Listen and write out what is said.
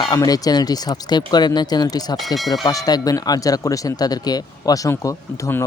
আমার এই চ্যানেলটি সাবস্ক্রাইব করেন না, চ্যানেলটি সাবস্ক্রাইব করে পাশে থাকবেন। আর যারা করেছেন তাদেরকে অসংখ্য ধন্যবাদ।